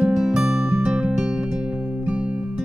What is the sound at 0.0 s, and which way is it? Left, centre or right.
Music, centre.